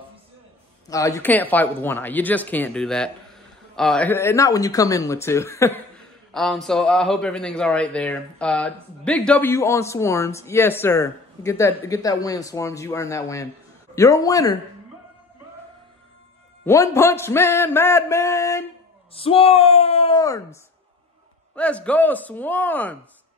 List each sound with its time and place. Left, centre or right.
0.8 s speech: centre
16.6 s speech: centre
21.5 s speech: centre